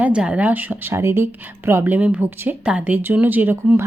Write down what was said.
যারা শারীরিক প্রবলেমে ভুগছে তাদের জন্য যেরকম।